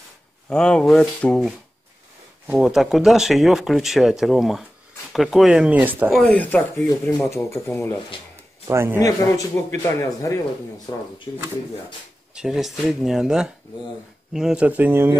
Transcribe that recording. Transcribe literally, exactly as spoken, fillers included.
А В Тул. Вот, а куда ж ее включать, Рома? В какое место? Ой, я так ее приматывал к аккумулятору. Понятно. У меня, короче, блок питания сгорел от него сразу, через три дня. Через три дня, да? Да. Ну это ты не умеешь.